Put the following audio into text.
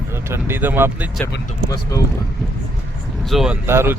ઠંડી તો માપની જ છે, પણ ધુમ્મસ બહુ. જો અંધારું.